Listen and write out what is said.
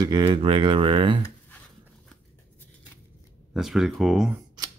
Good regular rare. That's pretty cool.